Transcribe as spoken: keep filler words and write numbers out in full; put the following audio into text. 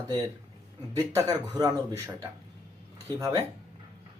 আমাদের বৃত্তাকার ঘোরানোর বিষয়টা কিভাবে।